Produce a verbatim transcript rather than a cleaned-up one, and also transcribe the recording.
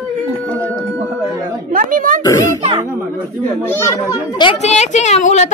Mummy mummy एकछिन एकछिन उसलाई।